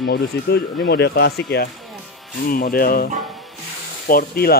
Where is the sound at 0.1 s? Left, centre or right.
Left.